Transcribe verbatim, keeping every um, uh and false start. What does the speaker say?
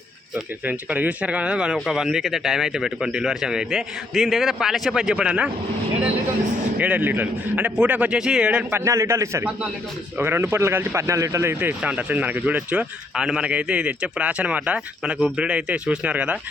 Okay friends, ఇక్కడ చూసినారు కదా, మనం ఒక వన్ వీక్ అయితే టైం అయితే పెట్టుకోండి డెలివరీ సమయం అయితే. దీని దగ్గర పాలసీ పది చెప్పండి అన్న. ఏడేడు లీటర్లు. ఏడేడు లీటర్లు అంటే పూటకు వచ్చేసి ఏడేడు పద్నాలుగు లీటర్లు ఇస్తుంది. పద్నాలుగు లీటర్లు ఇస్తుంది. ఒక రెండు పూటలు కలిసి పద్నాలుగు లీటర్లు అయితే ఇస్తా ఉంటారు ఫ్రెండ్స్, మనకి చూడొచ్చు. అండ్ మనకైతే ఇది హెచ్ఎఫ్ క్రాస్ అనమాట. మనకు బ్రీడ్ అయితే చూసినారు కదా.